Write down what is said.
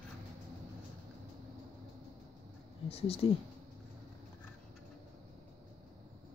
SSD.